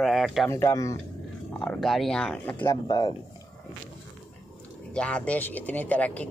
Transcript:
टमटम और गाड़ियाँ, मतलब जहाँ देश इतनी तरक्की।